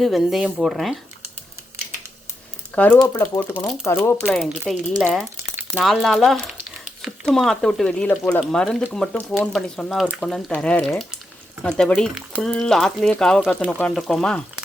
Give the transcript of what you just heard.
வெந்தயம் போடுறேன். கருவேப்பிலை போட்டுக்கணும். கருவேப்பிலை என்கிட்ட இல்லை. 4 நாளாக சுத்தமாக ஆற்ற விட்டு வெளியில் போகல. மருந்துக்கு மட்டும் ஃபோன் பண்ணி சொன்னால் அவர் கொண்டு வந்து தராரு. மற்றபடி ஃபுல் ஆற்றுலேயே காவை காத்துன்னு உட்காந்துருக்கோமா.